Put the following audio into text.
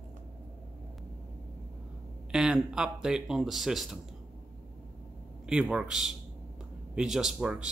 And update on the system. It works. It just works.